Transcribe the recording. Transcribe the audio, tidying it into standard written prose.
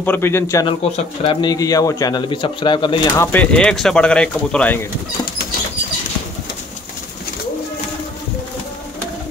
Super pigeon channel को subscribe नहीं किया वो चैनल भी सब्सक्राइब कर ले। यहाँ पे एक से बढ़कर एक कबूतर आएंगे।